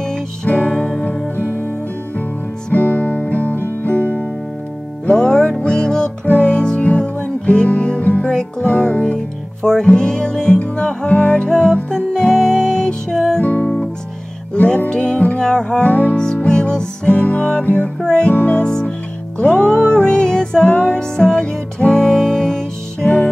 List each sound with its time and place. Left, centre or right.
0.5 s music: left
2.7 s music: left
5.1 s music: centre
6.2 s music: left
6.5 s music: centre
8.3 s music: centre
8.6 s music: left; by 13.4 s centre
13.4 s music: left
14.9 s music: left
15.8 s music: left
16.4 s music: centre
20.7 s music: left
21.3 s music: centre